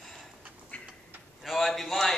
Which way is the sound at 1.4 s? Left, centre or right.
Centre.